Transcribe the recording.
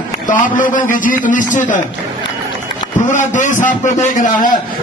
तो आप लोगों की जीत निश्चित है। पूरा देश आपको देख रहा है।